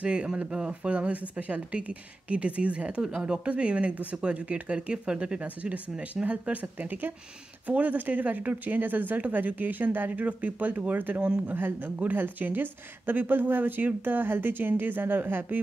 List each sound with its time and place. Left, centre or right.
0.0 s a woman's voice: right
11.1 s speech: right
11.5 s a woman's voice: right